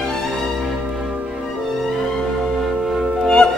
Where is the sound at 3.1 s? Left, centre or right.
Centre.